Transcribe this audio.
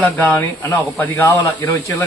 కానీ అన్న ఒక 10 కావాలా, 20 చీరలు.